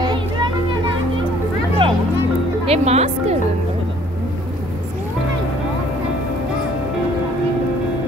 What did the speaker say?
A mask.